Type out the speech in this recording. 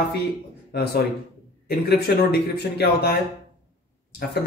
Sorry encryption और decryption क्या होता है। आफ्टर।